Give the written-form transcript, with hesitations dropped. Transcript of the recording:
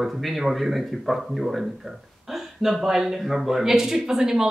Тебе не могли найти партнера никак. На бальных. На бальных. Я чуть-чуть позанималась.